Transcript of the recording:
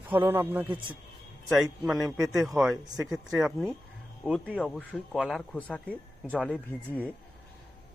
ফলন আপনাকে চাই মানে পেতে হয়, সেক্ষেত্রে আপনি অতি অবশ্যই কলার খোসাকে জলে ভিজিয়ে।